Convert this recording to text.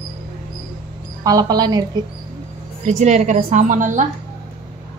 பல பலன்னு இருக்குது. ஃப்ரிட்ஜில் இருக்கிற சாமானெல்லாம்.